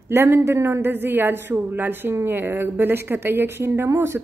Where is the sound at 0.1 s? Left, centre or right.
Right.